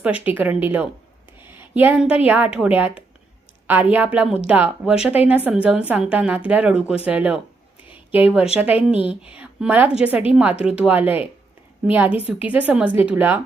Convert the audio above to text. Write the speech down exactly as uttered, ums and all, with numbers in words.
स्पष्टीकरण दिलं. यानंतर या आठवड्यात आर्या आपला मुद्दा वर्षाताईंना समजावून सांगताना तिला रडू कोसळलं. यावेळी वर्षाताईंनी, मला तुझ्यासाठी मातृत्व आलंय, मी आधी चुकीचं समजले तुला.